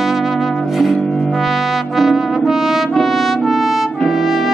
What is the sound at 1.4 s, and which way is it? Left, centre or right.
Brass instrument, centre.